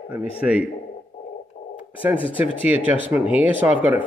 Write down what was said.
Let me see. Sensitivity adjustment here. So I've got it